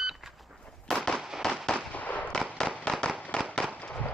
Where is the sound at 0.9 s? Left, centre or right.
Centre.